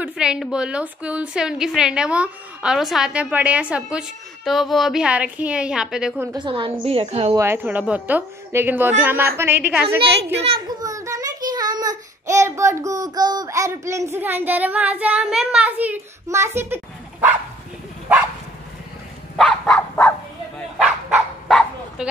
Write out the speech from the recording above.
Friend बोल लो, school से उनकी फ्रेंड है वो, और वो साथ में पढ़े हैं सब कुछ। तो वो अभी आ रखी हैं यहाँ पे, देखो उनका सामान भी रखा हुआ है थोड़ा बहुत तो, लेकिन वो अभी हम आपको नहीं दिखा सकते। एक दिन आपको बोलता ना कि हम एयरपोर्ट को एरोप्लेन सिखाने जा रहे हैं, वहाँ से हमें मासी। तो।